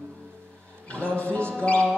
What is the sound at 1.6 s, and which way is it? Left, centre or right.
Chant, left.